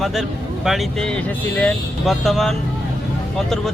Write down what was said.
আমাদের বাড়িতে এসেছিলেন বর্তমান অন্তর্বর্তী।